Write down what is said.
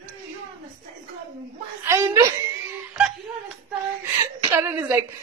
You don't understand. It's gonna be massive. I know. You don't understand. Karen is like,